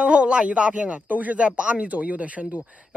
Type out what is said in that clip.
身后那一大片啊，都是在8米左右的深度。